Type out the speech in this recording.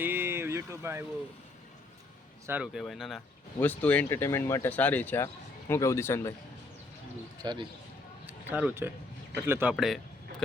એ યુટ્યુબમાં આવ્યું, સારું કહેવાય. ના ના, વસ્તુ એન્ટરટેનમેન્ટ માટે સારી છે આ. શું કહેવું દિશાનભાઈ? સારી. સારું છે, એટલે તો આપણે.